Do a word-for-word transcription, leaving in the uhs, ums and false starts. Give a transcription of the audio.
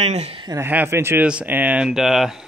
Nine and a half inches, and uh,